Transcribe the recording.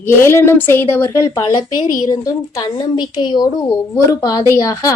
ஏளனம் செய்தவர்கள் பல பேர் இருந்தும் தன்னம்பிக்கையோடு ஒவ்வொரு பாதையாக.